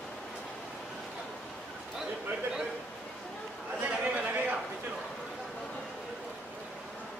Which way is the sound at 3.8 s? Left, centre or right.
Right.